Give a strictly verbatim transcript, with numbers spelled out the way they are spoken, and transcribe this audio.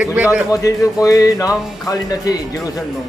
ગુજરાતમાંથી તો કોઈ નામ ખાલી નથી ઝીરોસનનું.